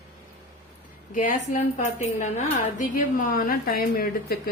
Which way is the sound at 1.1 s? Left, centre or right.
Left.